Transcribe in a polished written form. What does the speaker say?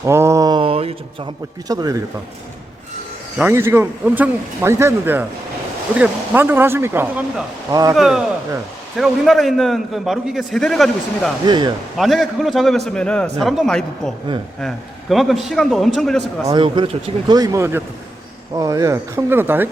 이거 좀, 자, 한번 비춰드려야 되겠다. 양이 지금 엄청 많이 됐는데, 어떻게 만족을 하십니까? 만족합니다. 아, 이거 그래요? 예. 제가 우리나라에 있는 그 마루기계 세 대를 가지고 있습니다. 예, 예. 만약에 그걸로 작업했으면은 사람도 많이 붙고, 예. 예, 그만큼 시간도 엄청 걸렸을 것 같습니다. 아유, 그렇죠. 지금 거의 뭐, 이제, 예, 큰 거는 다 했고.